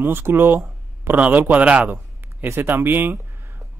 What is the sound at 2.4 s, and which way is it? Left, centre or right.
Speech, right.